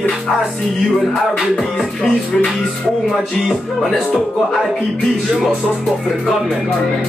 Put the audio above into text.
If I see you and I release, please release all my G's. My next door got IPP, she got a soft spot for the gunman.